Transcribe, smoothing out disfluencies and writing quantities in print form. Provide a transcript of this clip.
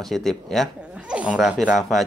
Positif ya. Om Raffi Rafa.